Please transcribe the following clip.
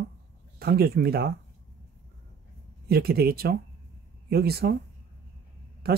당겨줍니다. 이렇게 되겠죠? 여기서.